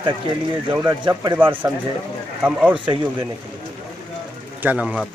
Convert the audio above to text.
तक के लिए ज़रूरत जब परिवार समझे हम और सहयोग देने के लिए। क्या नाम हुआ आपका?